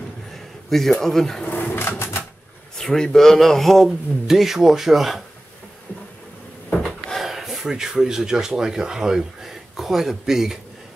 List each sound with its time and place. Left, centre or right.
0.7 s a man's voice: centre
1.4 s a sound: left
1.9 s typewriter: left
2.8 s a man's voice: centre
7.2 s speech: centre